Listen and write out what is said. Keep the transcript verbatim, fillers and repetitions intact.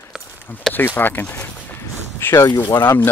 Let's see if I can show you what I'm